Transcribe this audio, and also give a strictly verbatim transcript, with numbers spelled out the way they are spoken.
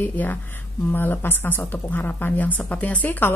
ya, melepaskan suatu pengharapan yang sepertinya sih kalau.